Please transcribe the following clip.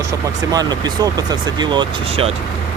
Щоб максимально пісок, оце все діло очищати.